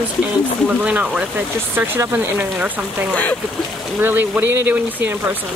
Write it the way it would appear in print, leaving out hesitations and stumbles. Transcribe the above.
And it's literally not worth it. Just search it up on the internet or something. Like, really, what are you going to do when you see it in person?